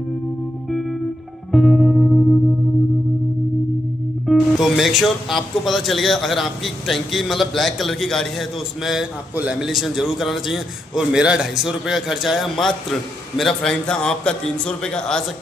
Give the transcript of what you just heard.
तो make sure आपको पता चल गया, अगर आपकी टंकी मतलब ब्लैक कलर की गाड़ी है तो उसमें आपको लैमिनेशन ज़रूर कराना चाहिए। और मेरा 250 रुपये का खर्चा आया मात्र, मेरा फ्रेंड था, आपका 300 रुपये का आ सकता।